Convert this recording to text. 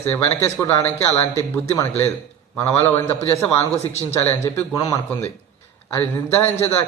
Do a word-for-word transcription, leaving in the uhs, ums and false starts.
వెనకేసుకుని రావడానికి అలాంటి బుద్ధి మనకు లేదు. మన వల్ల వాడిని తప్పు చేస్తే వానికి శిక్షించాలి అని చెప్పి గుణం మనకుంది. అది నిర్ధారించేదాకా.